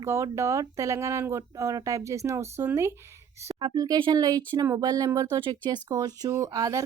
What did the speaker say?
.gov.telangana అని type చేసినా వస్తుంది. అప్లికేషన్లో ఇచ్చిన మొబైల్ నెంబర్తో చెక్ చేసుకోవచ్చు. ఆధార్.